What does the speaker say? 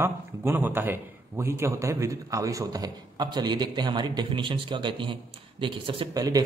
गुण होता है, वही क्या होता है, विद्युत आवेश होता है। अब चलिए देखते हैं हमारी डेफिनेशंस क्या कहती हैं। देखिए सबसे पहले।